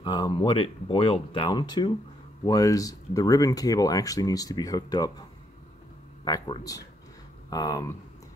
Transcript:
What it boiled down to was the ribbon cable actually needs to be hooked up backwards.